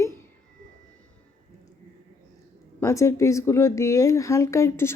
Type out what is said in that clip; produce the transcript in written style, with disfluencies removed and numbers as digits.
মাছের পিসগুলো দিয়ে হালকা একটু।